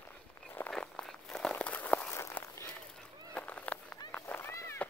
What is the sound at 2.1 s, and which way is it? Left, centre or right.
Walk, left.